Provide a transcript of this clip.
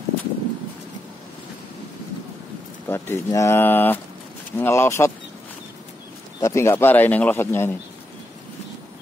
Padinya ngelosot, tapi nggak parah ini ngelosotnya ini.